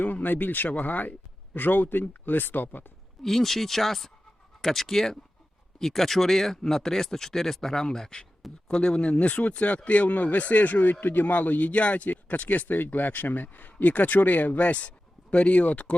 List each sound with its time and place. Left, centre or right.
0.0 s speech: left
3.2 s speech: centre; by 10.9 s left
11.0 s speech: left